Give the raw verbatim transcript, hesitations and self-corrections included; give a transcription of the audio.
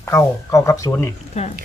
เก้าเก้ากับศูนย์นี่ ค่ะ